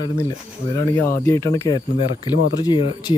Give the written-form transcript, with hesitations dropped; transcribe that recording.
ആയിരുന്നില്ല. ഇവരാണെങ്കിൽ ആദ്യമായിട്ടാണ് കയറ്റുന്നത്. ഇറക്കൽ മാത്രമേ.